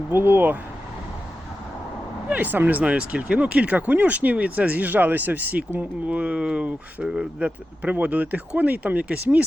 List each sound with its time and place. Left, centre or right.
0.1 s speech: right
2.3 s speech: right